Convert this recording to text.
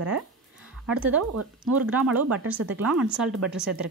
அடுத்ததாக ஒரு 100 கிராம் அளவு பட்டர் சேர்த்துக்கலாம். அன்சால்ட் பட்டர் சேர்த்துருக்கேன்.